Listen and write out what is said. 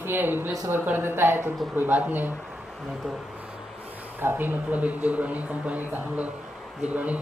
Replace अगर कर देता है तो कोई बात नहीं, नहीं तो काफ़ी मतलब एक जेब्रोनिक कंपनी का हम लोग जेब्रोनिक।